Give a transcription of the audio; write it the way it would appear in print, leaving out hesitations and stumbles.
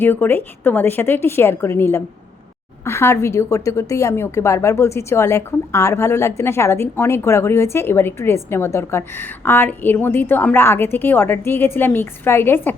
Video করেই তোমাদের সাথে একটু শেয়ার করে নিলাম। আর ভিডিও করতে করতেই আমি ওকে বারবার বলছি চল এখন আর ভালো লাগছে না, সারাদিন অনেক ঘোরাঘুরি হয়েছে, এবার একটু রেস্ট নেওয়া দরকার। আর এর মধ্যেই তো আমরা আগে থেকেই অর্ডার দিয়ে গেছিলাম mixed fried rice.